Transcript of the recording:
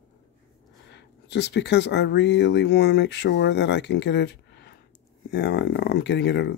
Just because I really want to make sure that I can get it. Now I know I'm getting it out of